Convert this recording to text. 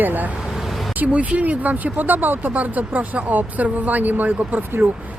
Jeśli mój filmik Wam się podobał, to bardzo proszę o obserwowanie mojego profilu.